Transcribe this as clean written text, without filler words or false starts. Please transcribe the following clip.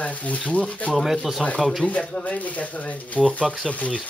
Autour pour mettre son caoutchouc, pour pas que ça pourrisse.